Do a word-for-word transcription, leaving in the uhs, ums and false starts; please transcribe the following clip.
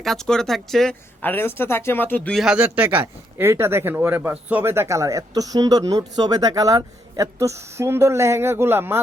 কাজ করে থাকছে, আর রেঞ্জটা থাকছে মাত্র দুই হাজার টাকায়। এইটা দেখেন, ওরে বা সবেদা কালার, এত সুন্দর নোট সবেদা কালার, এত সুন্দর লেহেঙ্গাগুলা।